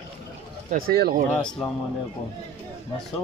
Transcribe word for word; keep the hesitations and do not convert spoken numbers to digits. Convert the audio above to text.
تے سیل غوڑے۔ अस्सलाम वालेकुम। बस।